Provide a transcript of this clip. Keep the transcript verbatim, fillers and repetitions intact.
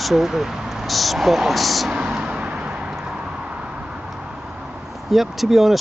Absolutely spotless. Yep, to be honest,